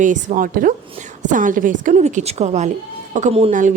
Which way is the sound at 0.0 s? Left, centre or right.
Right.